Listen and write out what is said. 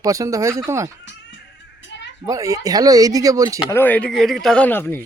পছন্দ হয়েছে তোমার? হ্যালো, এইদিকে বলছি। হ্যালো, এদিকে এদিকে তাকান আপনি।